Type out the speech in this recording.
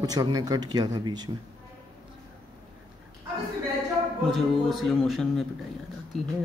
कुछ आपने कट किया था बीच में। मुझे वो स्लो मोशन में पिटाई याद आती है।